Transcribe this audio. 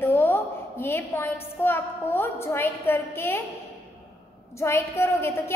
तो ये पॉइंट्स को आपको ज्वाइंट करोगे तो क्या।